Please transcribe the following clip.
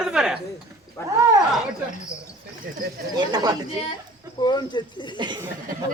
பாரு. என்ன? ஓம் சக்தி.